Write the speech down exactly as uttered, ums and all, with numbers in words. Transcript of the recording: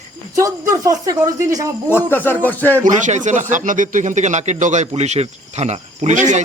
যদ্দূর ফার্স্টে করো জিনিস আমার বুট অত্যাচার করছে, মারধর পুলিশ আইছে না? করছে। আপনাদের তো এখান থেকে নাকের ডগায় পুলিশের থানা, পুলিশ কি?